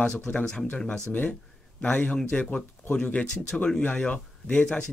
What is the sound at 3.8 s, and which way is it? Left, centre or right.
Speech, left.